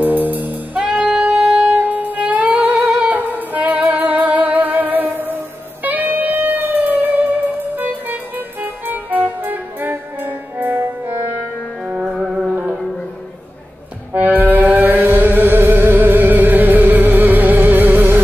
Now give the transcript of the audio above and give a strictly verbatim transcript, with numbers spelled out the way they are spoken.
(no speech)